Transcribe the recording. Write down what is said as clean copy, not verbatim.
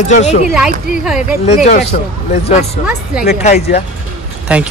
Laser show. Light. Laser show, laser show ଲେଖା ହେଇଛି। Thank.